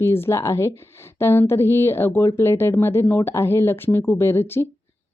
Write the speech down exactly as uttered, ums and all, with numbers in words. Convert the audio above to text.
रुपीजला आहे. त्यानंतर ही gold प्लेटेडमध्ये note आहे लक्ष्मी कुबेरची.